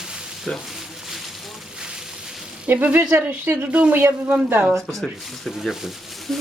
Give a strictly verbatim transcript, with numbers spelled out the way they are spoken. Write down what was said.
Так. Якби ви зараз йшли додому, я би вам дала. Спасибі, спасибі, дякую.